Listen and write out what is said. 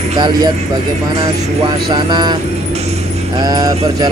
Kita lihat bagaimana suasana perjalanan.